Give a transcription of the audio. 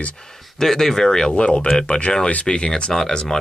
They vary a little bit, but generally speaking, it's not as much.